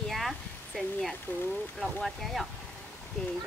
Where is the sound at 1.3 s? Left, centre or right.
Left.